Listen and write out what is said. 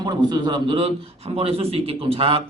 번에 못 쓰는 사람들은 한 번에 쓸 수 있게끔 자꾸.